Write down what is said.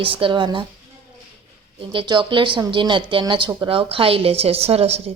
કરવાના, કેમ કે ચોકલેટ સમજીને અત્યારના છોકરાઓ ખાઈ લે છે સરસ રીતે.